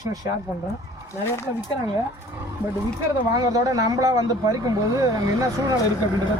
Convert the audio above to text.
Share பண்ணுறேன். நிறைய இடத்துல விற்கிறாங்க. பட் விற்கிறத வாங்குறதோட நம்மளா வந்து பறிக்கும்போது அங்கே என்ன சூழ்நிலை இருக்குது அப்படின்றத.